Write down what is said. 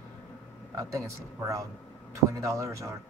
I think it's around $20 or